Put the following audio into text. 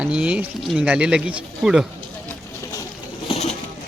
आणि निघाले लगेच पुढं.